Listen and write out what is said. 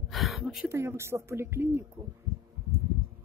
Вообще-то я вышла в поликлинику.